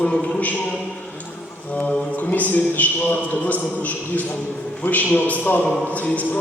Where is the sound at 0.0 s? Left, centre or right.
Left.